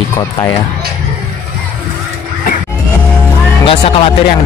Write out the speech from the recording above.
Kota ya. Nggak usah khawatir yang